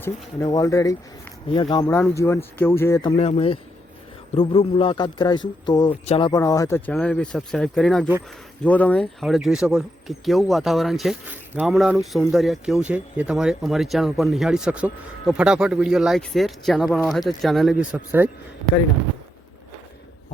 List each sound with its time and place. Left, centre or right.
0.0 s speech: centre
3.1 s a man's voice: left; by 18.3 s centre